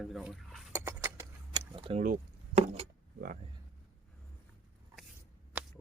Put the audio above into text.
พี่น้อง ทั้งลูก หลาย.